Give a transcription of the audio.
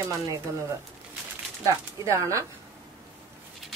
വന്നേക്കുന്നത്. ഇതാണ്.